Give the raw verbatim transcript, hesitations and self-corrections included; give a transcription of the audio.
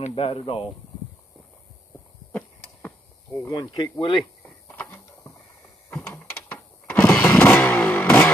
Bad at all. Old one kick Willie.